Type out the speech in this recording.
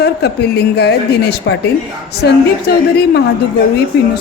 Kapil Lingayat, Dinesh Patil, Sandeep Chaudhari, Mahadu Gawali, Pinu.